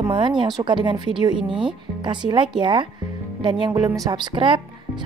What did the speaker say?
Teman yang suka dengan video ini, kasih like ya. Dan yang belum subscribe,